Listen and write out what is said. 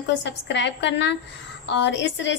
को सब्सक्राइब करना और इस।